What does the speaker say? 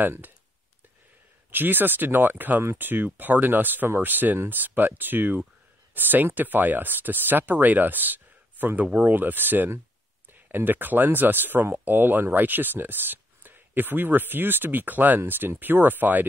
End. Jesus did not come to pardon us from our sins, but to sanctify us, to separate us from the world of sin, and to cleanse us from all unrighteousness. If we refuse to be cleansed and purified